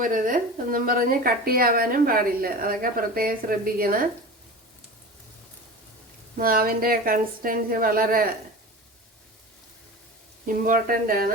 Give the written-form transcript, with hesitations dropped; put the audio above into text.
പോരുത് എന്നും പറഞ്ഞ് കട്ടിയാവാനും പാടില്ല. അതൊക്കെ പ്രത്യേകം ശ്രദ്ധിക്കണം. മാവിന്റെ കൺസിസ്റ്റൻസി വളരെ ഇമ്പോർട്ടന്റ് ആണ്.